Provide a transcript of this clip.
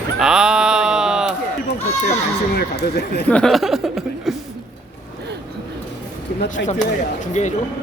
아. 1번 코치의 관심을 가져줘야 돼. 존나 타이트해. 중계해줘.